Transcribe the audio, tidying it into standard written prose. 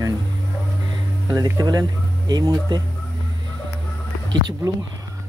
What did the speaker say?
তাহলে দেখতে পেলেন এই মুহূর্তে কিছু ব্লুম।